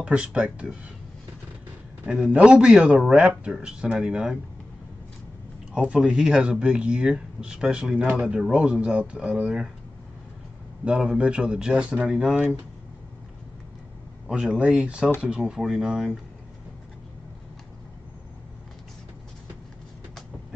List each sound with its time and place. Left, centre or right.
0.0 s speech: centre
2.0 s speech: centre
5.7 s speech: centre
7.9 s speech: right
10.9 s speech: centre
14.2 s speech: centre